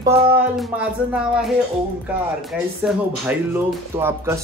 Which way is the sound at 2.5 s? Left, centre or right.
Centre.